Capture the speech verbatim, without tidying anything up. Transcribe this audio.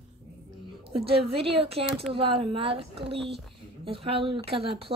If the video cancels automatically, it's probably because I plugged.